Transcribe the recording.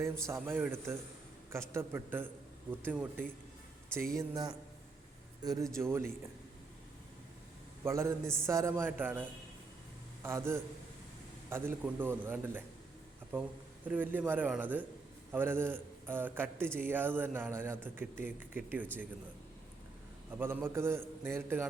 സമയമെടുത്ത് കഷ്ടപ്പെട്ട് ബുദ്ധിമുട്ടി ചെയ്യുന്ന ഒരു ജോലി വളരെ നിസ്സാരമായിട്ടാണ് അത് അതിൽ കൊണ്ടുപോകുന്നത്, കണ്ടില്ലേ? അപ്പം ഒരു വലിയ മരമാണത്. അവരത് കട്ട് ചെയ്യാതെ തന്നെയാണ് അതിനകത്ത് കെട്ടി കെട്ടി വെച്ചേക്കുന്നത്. അപ്പോൾ നമുക്കത് നേരിട്ട് കാണാൻ.